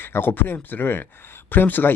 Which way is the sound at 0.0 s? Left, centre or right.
Left.